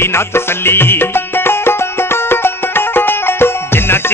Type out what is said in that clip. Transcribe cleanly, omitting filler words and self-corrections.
نہ تسلی۔ جنا۔